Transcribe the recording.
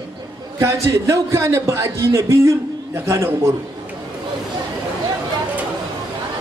Ka ce lau kana ba'adi nabiyyun da kana Umaru.